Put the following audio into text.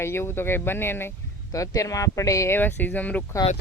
એવું તો કંઈ બને નહીં. તો અત્યારમાં આપણે એવા સી જમરૂખ ખાવા.